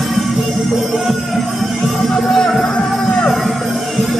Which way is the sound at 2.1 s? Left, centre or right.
Centre.